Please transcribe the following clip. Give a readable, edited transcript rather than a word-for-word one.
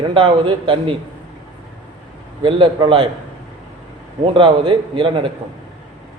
இரண்டாவது தண்ணீர், வெள்ள பிரளயம். மூன்றாவது நிலநடுக்கம்.